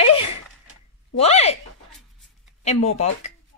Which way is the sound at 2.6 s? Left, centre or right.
Centre.